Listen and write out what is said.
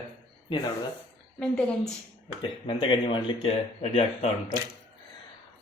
ನೀನು ನೋಡುದ? ಮೆಂತೆ ಗಂಜಿ. ಓಕೆ, ಮೆಂತೆ ಗಂಜಿ ಮಾಡಲಿಕ್ಕೆ ರೆಡಿ ಆಗ್ತಾ ಉಂಟು.